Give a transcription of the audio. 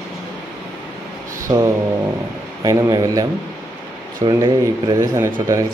So అయినా మేము వెళ్ళాం. చూడండి, ఈ ప్రదేశాన్ని చూడడానికి.